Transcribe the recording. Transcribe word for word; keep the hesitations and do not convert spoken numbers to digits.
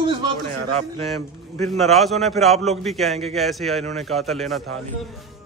यार आपने फिर नाराज़ होना है, फिर आप लोग भी कहेंगे कि ऐसे ही इन्होंने कहा था लेना था नहीं।